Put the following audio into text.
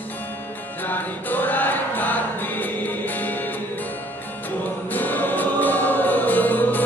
জানি তোরাই থাকবি বন্ধু।